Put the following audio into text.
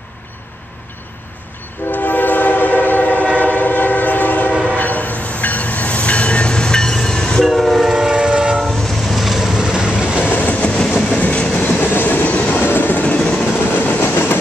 (no speech)